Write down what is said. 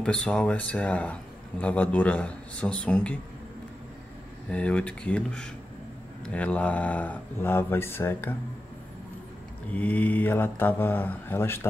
Pessoal, essa é a lavadora Samsung, é 8 quilos. Ela lava e seca e ela está.